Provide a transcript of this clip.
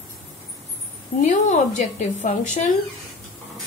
New objective function.